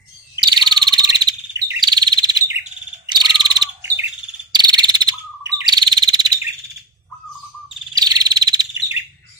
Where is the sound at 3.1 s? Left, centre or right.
Centre.